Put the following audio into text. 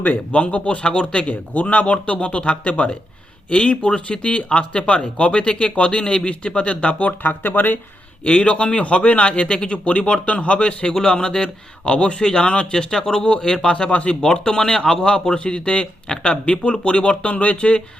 বঙ্গোপসাগর থেকে ঘূর্ণাবর্ত মতো থাকতে পারে। এই পরিস্থিতি আসতে পারে। কবে থেকে কদিন এই বৃষ্টিপাতের দাপট থাকতে পারে, এই রকমই হবে না এতে কিছু পরিবর্তন হবে, সেগুলো আপনাদের অবশ্যই জানানোর চেষ্টা করব। এর পাশাপাশি বর্তমানে আবহাওয়া পরিস্থিতিতে একটা বিপুল পরিবর্তন রয়েছে।